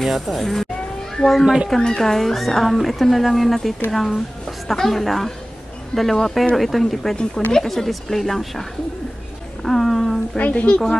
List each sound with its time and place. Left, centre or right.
0.0 s a child's voice: centre
9.6 s a sound: centre
10.3 s a woman's voice: left